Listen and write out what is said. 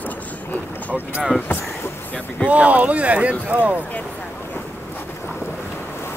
Hold your nose. Can't be good. Oh, look at that hit. Oh.